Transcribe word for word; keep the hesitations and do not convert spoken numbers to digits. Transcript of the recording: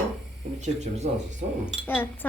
Bunu kepçemizi alacağız, tamam mı? Evet.